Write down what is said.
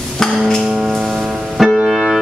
(no speech)